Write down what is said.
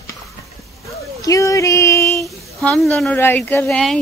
Curie, हम दोनों ride कर रहे हैं।